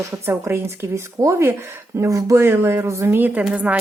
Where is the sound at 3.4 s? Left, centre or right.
Centre.